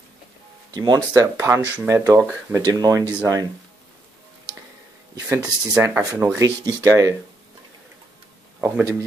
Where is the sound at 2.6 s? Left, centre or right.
Right.